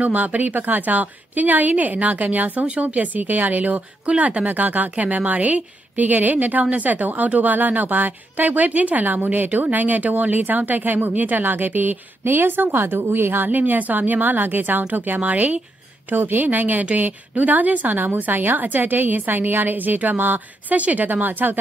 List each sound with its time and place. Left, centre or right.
0.0 s a woman's voice: right